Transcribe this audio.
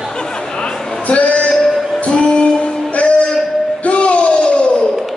3, 2, 1, go!